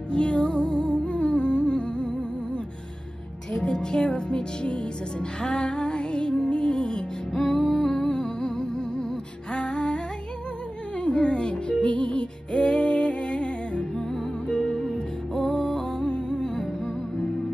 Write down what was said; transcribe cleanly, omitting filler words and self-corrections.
You take good care of me, Jesus, and hide me. Hide me. Yeah. Oh.